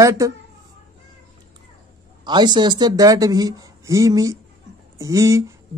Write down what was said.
I suggested that he